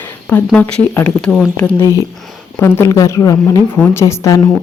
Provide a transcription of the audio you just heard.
పద్మాక్షి అడుగుతూ ఉంటుంది. పంతులు గారు రమ్మని ఫోన్ చేస్తాను.